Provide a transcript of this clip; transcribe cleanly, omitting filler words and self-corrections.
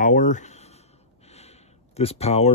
This power